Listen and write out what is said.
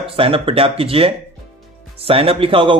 Sign up पे tap कीजिए। Sign up लिखा होगा।